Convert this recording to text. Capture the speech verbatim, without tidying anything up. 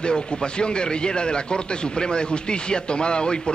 De ocupación guerrillera de la Corte Suprema de Justicia tomada hoy por